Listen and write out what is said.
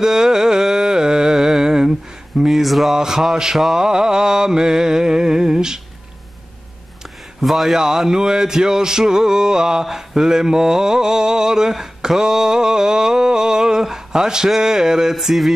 עדן מזרח השמש. ויענו את יהושע לאמור כל אשר.